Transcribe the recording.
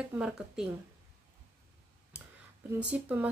Marketing. Prinsip.